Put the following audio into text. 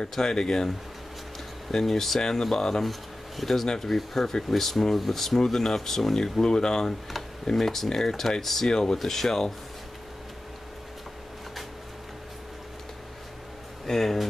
Tight again. Then you sand the bottom. It doesn't have to be perfectly smooth, but smooth enough so when you glue it on, it makes an airtight seal with the shelf. And